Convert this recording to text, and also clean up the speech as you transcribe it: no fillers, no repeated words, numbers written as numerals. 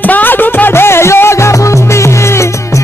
బాగుపడే యోగముంది.